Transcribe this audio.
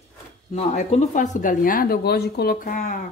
Não, aí quando eu faço galinhada, eu gosto de colocar